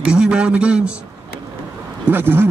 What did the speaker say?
The hero in the games? You're like the hero.